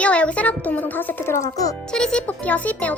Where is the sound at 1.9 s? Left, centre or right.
Centre.